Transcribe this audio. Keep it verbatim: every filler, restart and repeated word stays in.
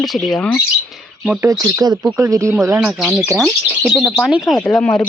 செடி தான் மொட்டு வச்சிருக்கு. அது பூக்கள் விரியும் போதெல்லாம் நான் காமிக்கிறேன். இப்போ இந்த பனிக்காலத்தில் மறுபடியும்.